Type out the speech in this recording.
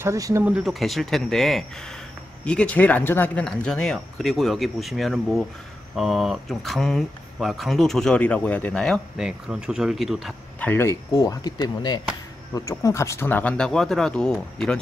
찾으시는 분들도 계실 텐데 이게 제일 안전하기는 안전해요. 그리고 여기 보시면은 뭐 좀 강도 조절이라고 해야 되나요? 네, 그런 조절기도 다 달려 있고 하기 때문에 뭐 조금 값이 더 나간다고 하더라도 이런.